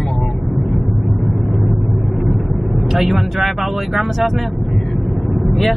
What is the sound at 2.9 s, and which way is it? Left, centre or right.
Speech, centre.